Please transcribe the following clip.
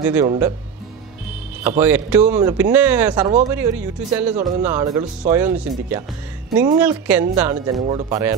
സാധ്യതയുണ്ട്. അപ്പോൾ ഏറ്റവും പിന്നെ സർവോപരി ഒരു യൂട്യൂബ് ചാനൽ തുടങ്ങുന്ന ആളുകൾ സ്വയം ഒന്ന് ചിന്തിക്കുക, നിങ്ങൾക്ക് എന്താണ് ജനങ്ങളോട് പറയാൻ.